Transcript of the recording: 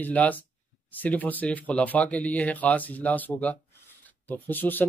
इजलास सिर्फ़ और सिर्फ खुलफ़ा के लिए है, ख़ास इजलास होगा। तो खुसूसन।